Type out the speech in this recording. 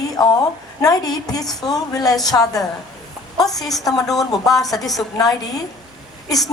Or 90 Peaceful Village Charter ธรรมนูญหมู่บ้านสันติสุข 90 is.